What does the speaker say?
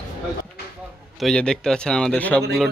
তো এই যে দেখতে পাচ্ছেন আমাদের সবগুলো।